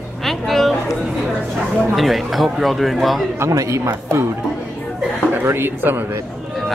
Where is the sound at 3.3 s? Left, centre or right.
Right.